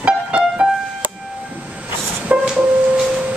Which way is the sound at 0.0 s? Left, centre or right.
Right.